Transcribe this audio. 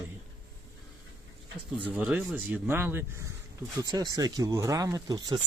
Ось тут зварили, з'єднали. Тобто це все кілограми, то це.